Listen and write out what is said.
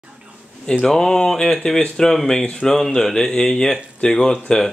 Idag äter vi strömmingsflundror. Det är jättegott här.